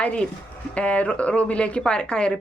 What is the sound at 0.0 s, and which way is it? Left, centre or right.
Speech, left.